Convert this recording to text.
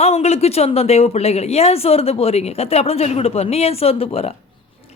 உங்களுக்கு சொந்தம். தெய்வ பிள்ளைகள், ஏன் சோர்ந்து போறீங்க? கர்த்தர் அப்படின்னு சொல்லி கொடுப்பார். நீ ஏன் சோர்ந்து போறா?